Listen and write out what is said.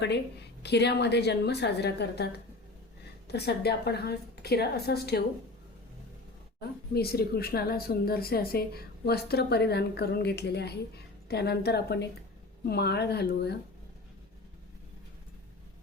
कडे खिऱ्यामध्ये जन्म साजरा करतात. तर सध्या आपण हा खिरा असाच ठेवू. मी श्रीकृष्णाला सुंदरसे असे वस्त्र परिधान करून घेतलेले आहे. त्यानंतर आपण एक माळ घालूया.